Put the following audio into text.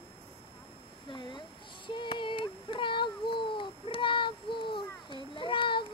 Schön, bravo, bravo, bravo.